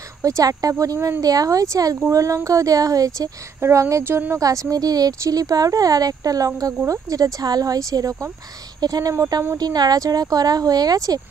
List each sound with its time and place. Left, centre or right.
0.2 s speech: right
3.6 s speech: right
4.4 s speech: right
8.8 s speech: right